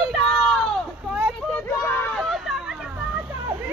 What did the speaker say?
¡Hijo de puta!